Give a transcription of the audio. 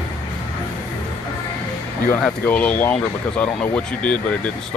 You're gonna have to go a little longer because I don't know what you did, but it didn't start.